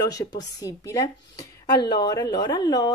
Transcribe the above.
Veloce possibile. Allora.